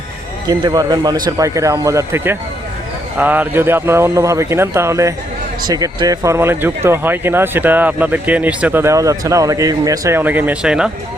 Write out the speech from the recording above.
কিনতে পারবেন মানুষের পাইকারি আম বাজার থেকে। আর যদি আপনারা অন্যভাবে কিনেন তাহলে সেক্ষেত্রে ফরমালিন যুক্ত হয় কিনা সেটা আপনাদেরকে নিশ্চয়তা দেওয়া যাচ্ছে না। অনেকেই মেশায়, অনেকেই মেশায় না।